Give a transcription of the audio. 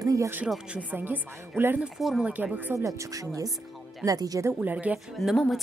Yaxshiroq tushunsangiz, ularni formula kabi hisoblab chiqishingiz, natijada ularga nima.